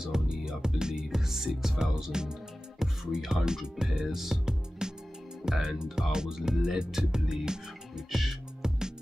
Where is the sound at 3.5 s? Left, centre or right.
Centre.